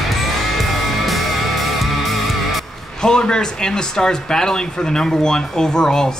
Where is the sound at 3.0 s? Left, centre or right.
Centre.